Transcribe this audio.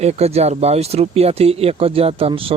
1022 રૂપિયાથી 1300.